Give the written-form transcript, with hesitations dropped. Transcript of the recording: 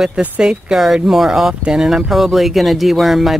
With the Safeguard more often, and I'm probably going to deworm my